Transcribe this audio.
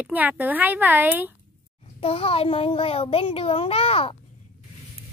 Nhà tớ hay vậy? Tớ hỏi mọi người ở bên đường đó.